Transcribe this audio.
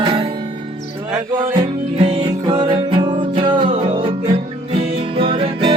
এখন এমনি করে পুজো কেমনি করে।